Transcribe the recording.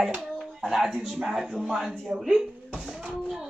أنا غادي نجمع هاد الماعن ديالي.